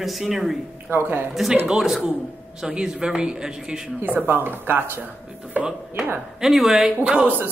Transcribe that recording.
Scenery. Okay. This nigga go to school, so he's very educational. He's a bum. Gotcha. What the fuck? Yeah. Anyway, who goes to